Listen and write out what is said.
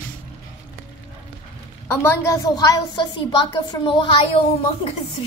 Among Us Ohio Sussy Baka from Ohio Among Us.